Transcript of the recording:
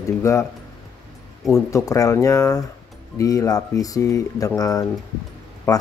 Juga untuk relnya dilapisi dengan